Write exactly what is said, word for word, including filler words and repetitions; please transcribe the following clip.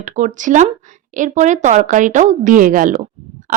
করছিলাম, এরপরে তরকারিটাও দিয়ে গেল।